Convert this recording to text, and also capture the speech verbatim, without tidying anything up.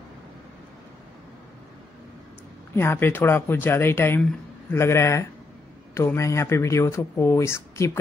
यहाँ पे थोड़ा कुछ ज़्यादा ही टाइम लग रहा है तो मैं यहाँ पे वीडियो को स्किप।